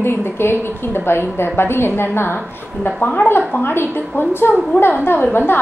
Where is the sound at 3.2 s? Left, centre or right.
Left.